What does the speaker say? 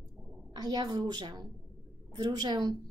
A ja wróżę. Wróżę.